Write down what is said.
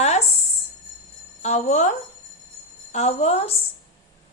Us, our, ours.